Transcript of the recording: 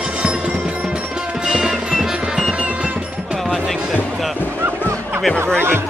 Well, I think that we have a very good